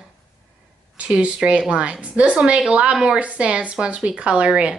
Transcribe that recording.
Two straight lines. This will make a lot more sense once we color in.